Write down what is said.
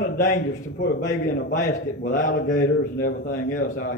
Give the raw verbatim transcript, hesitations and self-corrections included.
Of dangerous to put a baby in a basket with alligators and everything else out.